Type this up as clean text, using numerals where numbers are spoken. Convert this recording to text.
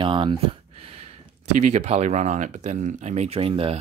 On TV could probably run on it, but then I may drain the